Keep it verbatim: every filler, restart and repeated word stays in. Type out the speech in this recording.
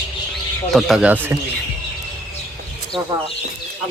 তরতাজা আছে।